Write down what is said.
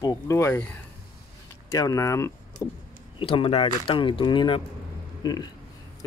ปลูกด้วย แก้วน้ำ ธรรมดาจะตั้งอยู่ตรงนี้นะครับ